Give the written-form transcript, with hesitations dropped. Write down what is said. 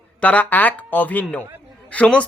তারা এক অভিন্ন। সমস্ত।